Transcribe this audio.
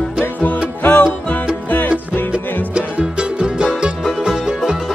There's one coal miner that's leaving this town.